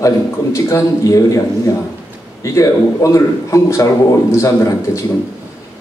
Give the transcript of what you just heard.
아주 끔찍한 예언이 아니냐. 이게 오늘 한국 살고 있는 사람들한테 지금.